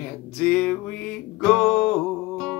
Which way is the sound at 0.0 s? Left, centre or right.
Centre.